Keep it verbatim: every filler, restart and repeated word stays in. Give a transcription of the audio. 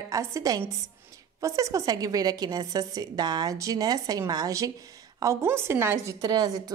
Acidentes. Vocês conseguem ver aqui nessa cidade, nessa imagem, alguns sinais de trânsito?